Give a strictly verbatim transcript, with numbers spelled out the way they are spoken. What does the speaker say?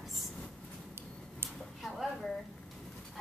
However,